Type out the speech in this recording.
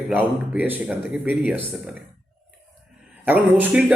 Ground পেয়ে সেখান থেকে বেরিয়ে আসতে পারে। এখন মুশকিলটা।